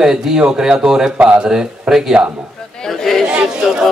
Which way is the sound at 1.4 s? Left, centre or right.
Centre.